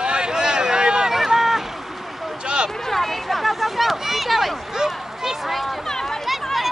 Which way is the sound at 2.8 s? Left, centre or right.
Centre.